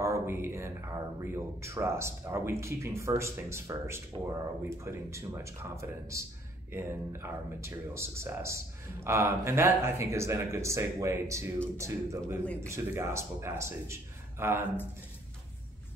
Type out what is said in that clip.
Are we in our real trust? Are we keeping first things first, or are we putting too much confidence in our material success? And that, I think, is then a good segue to the gospel passage.